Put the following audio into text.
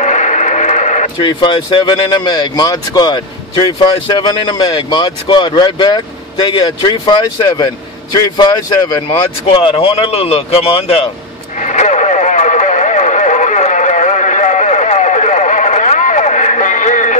357 in the mag, Mod Squad. 357 in the mag, Mod Squad. Right back. Take it, 357. 357, Mod Squad. Honolulu, come on down.